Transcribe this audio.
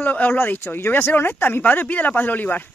Os lo ha dicho. Y yo voy a ser honesta, mi padre pide la paz del olivar.